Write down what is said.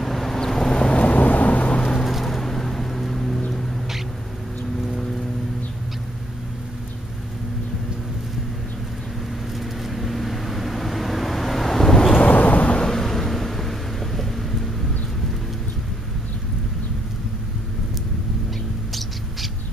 (no speech)